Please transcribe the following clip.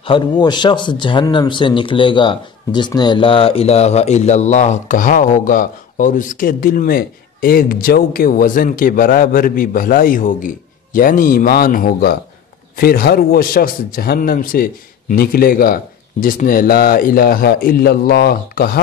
हर वो शख्स जहन्नम से निकलेगा जिसने ला इलाहा इल्लल्लाह कहा होगा और उसके दिल में एक जौ के वज़न के बराबर भी भलाई होगी, यानी ईमान होगा। फिर हर वो शख्स जहन्नम से निकलेगा जिसने ला इलाहा इल्लल्लाह कहा।